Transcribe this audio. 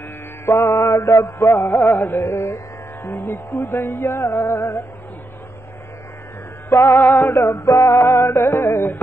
பாட பாட இனிக்குதையா, பாட பாட.